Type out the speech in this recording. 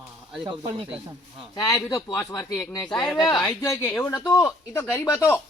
ચપ્પલની કસમ. સાહેબ, એ તો 5 વર્ષથી એકને એક સાહેબ, પહેરે, આવી જ જોઈએ કે. એવું નતું, એ તો ગરીબ હતો.